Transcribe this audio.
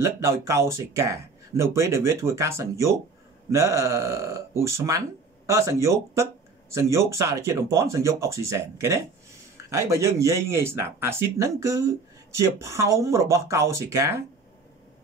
ិតដោយកោសិកា នៅពេលដែលវាធ្វើការសង្យោគនៅឧស្ម័ន សង្យោគទឹក សង្យោគសារជាតិបំប៉ន សង្យោគអុកស៊ីសែន គេទេ។ ហើយបើយើងនិយាយងាយស្ដាប់ អាស៊ីតហ្នឹងគឺជាផោមរបស់កោសិកា។